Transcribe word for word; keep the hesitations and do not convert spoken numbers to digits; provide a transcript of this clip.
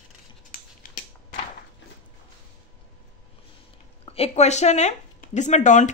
एक क्वेश्चन है जिसमें डोंट।